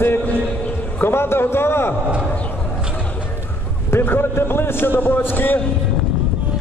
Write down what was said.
Команда готова? Підходьте ближче до бочки.